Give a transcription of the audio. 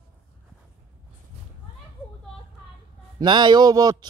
Ne, jó volt.